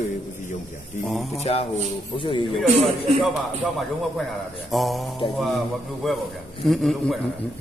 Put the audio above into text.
ဦးစီးရုံးဗျာ။ဒီတခြားဟိုအုပ်ချုပ်ရေးရုံး ပြီးတော့ဒီအရောက်မှာရုံးဝဖွင့်ထားတာဗျာ။ဟိုဟာမျိုးပွဲပေါ့ဗျာ။ရုံးဖွင့်ထားတာ။